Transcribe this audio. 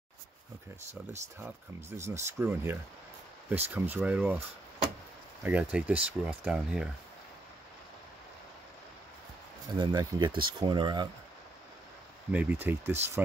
Okay, so this top comes, there's no screw in here. This comes right off. I gotta take this screw off down here. And then I can get this corner out. Maybe take this front.